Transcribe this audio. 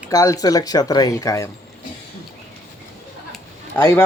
कालचं लक्षात राहील कायम. आई.